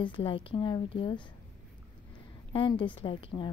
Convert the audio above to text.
Liking our videos and disliking our.